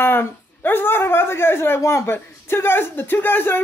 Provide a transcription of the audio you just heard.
There's a lot of other guys that I want, but the two guys that I